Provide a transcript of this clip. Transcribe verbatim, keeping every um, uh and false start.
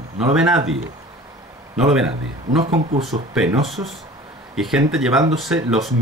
No lo ve nadie. No lo ve nadie. Unos concursos penosos y gente llevándose los